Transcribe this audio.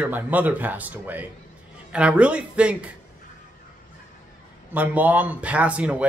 My mother passed away. And I really think my mom passing away